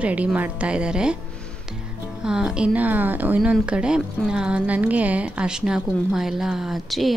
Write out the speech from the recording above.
Ready ಮಾಡ್ತಾ ಇದ್ದಾರೆ. ಇನ್ನೊಂದು ಕಡೆ ನನಗೆ ಅರಿಶಿನ ಕುಂಕುಮ ಎಲ್ಲ ಹಚ್ಚಿ.